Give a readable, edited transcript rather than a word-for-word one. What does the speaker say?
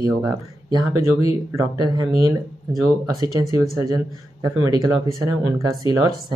होगा। यहाँ पे जो भी डॉक्टर हैं, मेन जो assistant civil surgeon या फिर मेडिकल ऑफिसर हैं, उनका सील और।